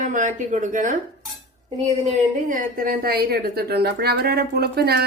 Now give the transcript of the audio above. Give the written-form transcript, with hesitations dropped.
മാറ്റി കൊടുക്കണം. ഇനി ഇതിനു വേണ്ടി ഞാൻ ഇത്രയും തൈര് എടുത്തിട്ടുണ്ട്. അപ്പോൾ അവരവരെ പുളിപ്പിന്.